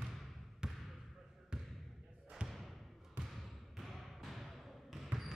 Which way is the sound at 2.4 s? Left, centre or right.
Centre.